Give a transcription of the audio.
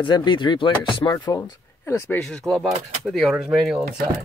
MP3 players, smartphones, and a spacious glove box with the owner's manual inside.